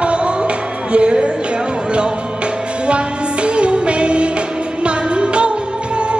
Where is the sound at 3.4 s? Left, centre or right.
Right.